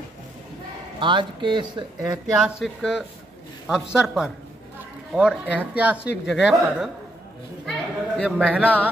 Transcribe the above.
आज के इस ऐतिहासिक अवसर पर और ऐतिहासिक जगह पर ये महिला।